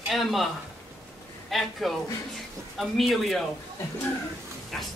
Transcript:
Emma, Echo, Emilio.